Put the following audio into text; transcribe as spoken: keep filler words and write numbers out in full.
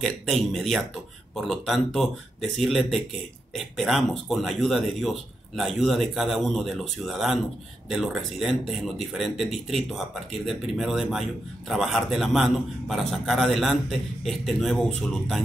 De inmediato. Por lo tanto, decirles de que esperamos con la ayuda de Dios, la ayuda de cada uno de los ciudadanos, de los residentes en los diferentes distritos a partir del primero de mayo, trabajar de la mano para sacar adelante este nuevo Usulután.